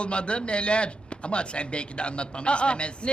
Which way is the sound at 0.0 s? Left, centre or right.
Left.